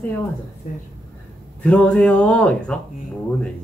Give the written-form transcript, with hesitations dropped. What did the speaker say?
하잖아요. 들어오세요. 그래서 문을.